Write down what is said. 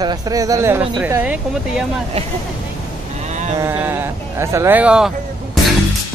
A las 3, dale a las 3. Bonita, ¿eh? ¿Cómo te llamas? Hasta luego.